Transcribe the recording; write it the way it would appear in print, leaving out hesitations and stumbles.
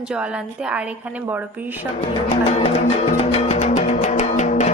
জল আনতে। আর এখানে বড় পিসির সব নিয়ম কানুন।